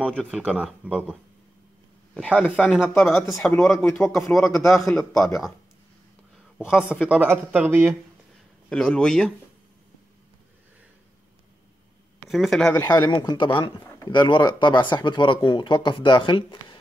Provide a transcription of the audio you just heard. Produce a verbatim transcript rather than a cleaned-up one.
موجود في القناة برضو. الحالة الثانية هنا الطابعة تسحب الورق ويتوقف الورق داخل الطابعة، وخاصة في طابعات التغذية العلوية. في مثل هذه الحالة ممكن طبعا إذا الورق الطابعة سحبت ورق وتوقف داخل.